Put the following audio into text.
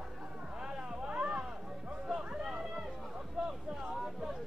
Voilà, voilà. Encore ça. Encore ça.